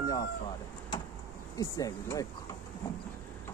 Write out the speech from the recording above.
Andiamo a fare il seguito, ecco.